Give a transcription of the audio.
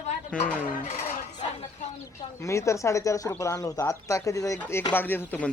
मी तर 450 रुपयाला आणलं होतं. आत्ता कधी एक एक बाग देत होतो.